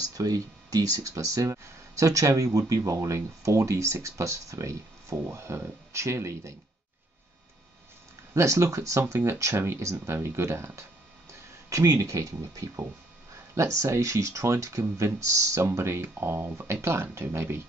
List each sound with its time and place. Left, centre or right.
0.0 s speech: right
1.1 s speech: right
8.4 s speech: right
11.7 s speech: right
13.6 s speech: right